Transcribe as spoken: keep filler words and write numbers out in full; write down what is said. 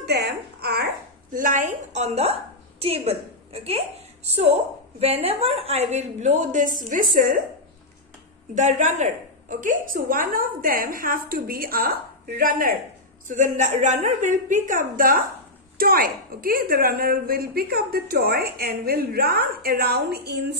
Them are lying on the table. Okay, so whenever I will blow this whistle, the runner, okay, so one of them have to be a runner. So the runner will pick up the toy. Okay, the runner will pick up the toy and will run around in.